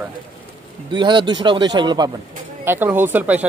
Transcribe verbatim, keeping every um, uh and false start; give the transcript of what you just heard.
দুই হাজার দুশো টাকার মধ্যে এই শাড়িগুলো পাবেন, একেবারে হোলসেল প্রাইস।